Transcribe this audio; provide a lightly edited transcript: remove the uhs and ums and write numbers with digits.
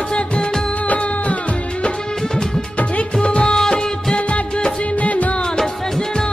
सजना, एक वारी ते लग सीने नाल सजना।